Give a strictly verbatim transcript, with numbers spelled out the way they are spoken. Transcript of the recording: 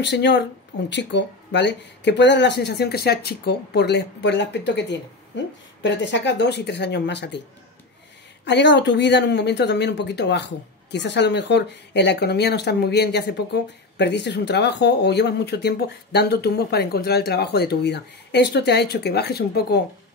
Señor, un chico, ¿vale? Que puede dar la sensación que sea chico por, le, por el aspecto que tiene, ¿eh? Pero te saca dos y tres años más a ti. Ha llegado a tu vida en un momento también un poquito bajo. Quizás a lo mejor en la economía no estás muy bien, ya hace poco perdiste un trabajo o llevas mucho tiempo dando tumbos para encontrar el trabajo de tu vida. Esto te ha hecho que bajes un poco.